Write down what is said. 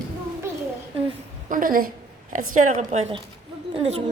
കൊണ്ടുവന്നേ. ഹെയർ സ്റ്റൈലൊക്കെ പോയല്ലോ. എന്താ?